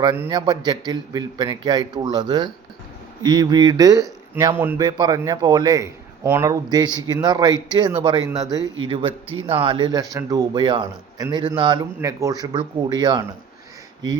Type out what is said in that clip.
കുറഞ്ഞ ബഡ്ജറ്റിൽ വിൽപ്പനയ്ക്കായിട്ടുള്ളത്. ഈ വീട് ഞാൻ മുൻപേ പറഞ്ഞ പോലെ ഓണർ ഉദ്ദേശിക്കുന്ന റേറ്റ് എന്ന് പറയുന്നത് 24 ലക്ഷം രൂപയാണ്. എന്നിരുന്നാലും നെഗോഷ്യബിൾ കൂടിയാണ്. ഈ